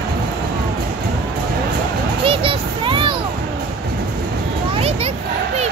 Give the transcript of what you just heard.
She just fell. Right? They're garbage.